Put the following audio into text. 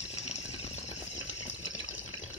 (no speech)